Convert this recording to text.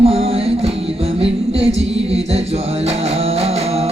ദീപമെന്റെ ജീവിത ജ്വാല.